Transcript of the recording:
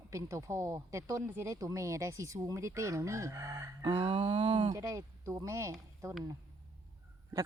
เป็นตัวพ่อแต่ต้นสิได้ตัวแม่ได้สีสูงไม่ได้เต้แนวนี้ อ๋อ จะได้ตัวแม่ต้น แล้ว